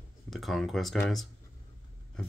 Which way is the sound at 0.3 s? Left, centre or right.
Centre.